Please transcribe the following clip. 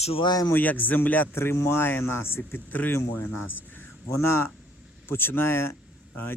Відчуваємо, як земля тримає нас і підтримує нас. Вона починає.